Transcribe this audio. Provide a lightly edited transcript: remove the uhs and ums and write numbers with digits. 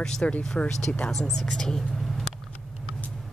March 31st, 2016.